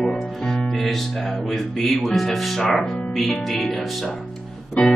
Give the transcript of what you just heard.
This is with B, with F sharp, B, D, F sharp.